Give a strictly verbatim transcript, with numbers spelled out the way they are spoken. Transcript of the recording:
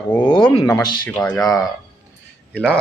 ఓం నమ శివాయ. ఇలా.